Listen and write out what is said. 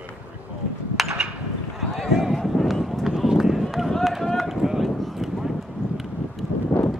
Three falls.